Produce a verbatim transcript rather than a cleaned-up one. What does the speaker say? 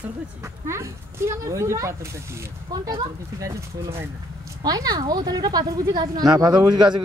হ্যাঁ, কি রঙের ফুল হয়? কোনটা গো? পাথরকুচি গাছে ফুল হয় না। হয় না? ও তাহলে ওটা পাথরকুচি গাছ না। না, পাথরকুচি গাছ।